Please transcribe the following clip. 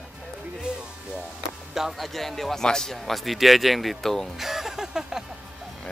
Ya. Adult aja yang dewasa aja. Mas Didi aja yang dihitung.